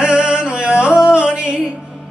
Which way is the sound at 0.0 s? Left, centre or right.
Centre.